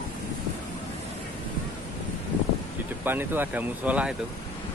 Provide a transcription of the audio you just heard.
Di depan itu ada musola itu.